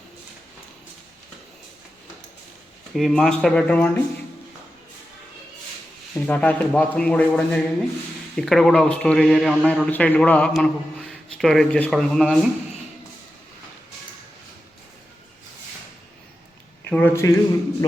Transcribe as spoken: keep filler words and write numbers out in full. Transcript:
ఇది master bedroom అండి. దీనికి అటాచ్డ్ బాత్రూమ్ కూడా ఇవ్వడం జరిగింది. ఇక్కడ కూడా ఒక స్టోరేజ్ ఏరియా ఉన్నాయి. రెండు సైడ్లు కూడా మనకు స్టోరేజ్ చేసుకోవడానికి ఉన్నదండి. చూడొచ్చు.